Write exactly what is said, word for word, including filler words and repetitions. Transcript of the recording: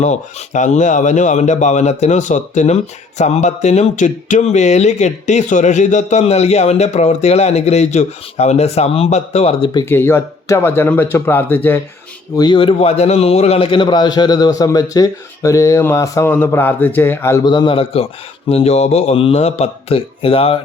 അങ്ങ് അവനും അവന്റെ ഭവനത്തിനും സ്വത്തിനും സമ്പത്തിനും ചുറ്റും വേലി കെട്ടി സുരക്ഷിതത്വം നൽകി അവന്റെ പ്രവൃത്തികളെ അനുഗ്രഹിച്ചു, അവന്റെ സമ്പത്ത് വർദ്ധിപ്പിക്കുക. ഈ ഒറ്റ വചനം വെച്ച് പ്രാർത്ഥിച്ച്, ഈ ഒരു വചനം നൂറുകണക്കിന് പ്രാവശ്യം ഒരു ദിവസം വെച്ച് ഒരു മാസം ഒന്ന് പ്രാർത്ഥിച്ച് അത്ഭുതം നടക്കും. ജോബ് ഒന്ന് പത്ത്. ഇതാ.